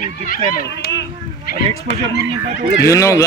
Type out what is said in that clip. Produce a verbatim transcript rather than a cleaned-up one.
दिखता है ना, और एक्सपोजर मिलने के बाद। You know.